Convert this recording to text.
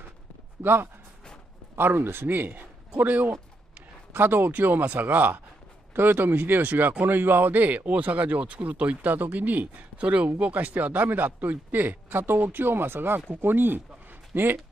があるんですね。これを加藤清正が、豊臣秀吉がこの岩で大阪城を作ると言った時に、それを動かしてはダメだと言って、加藤清正がここにね。